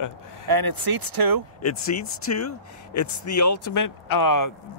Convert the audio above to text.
And it seats two. It seats two. It's the ultimate.